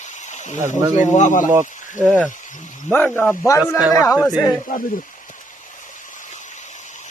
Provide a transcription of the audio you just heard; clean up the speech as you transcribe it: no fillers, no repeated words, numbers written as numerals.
आज नवीन ब्लॉग. मग बाळूला लय हवस आहे.